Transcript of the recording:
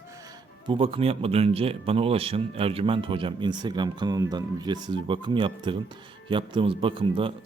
Bu bakımı yapmadan önce bana ulaşın. Ercüment Hocam Instagram kanalından ücretsiz bir bakım yaptırın. Yaptığımız bakımda